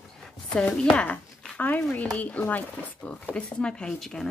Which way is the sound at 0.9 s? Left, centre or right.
Left.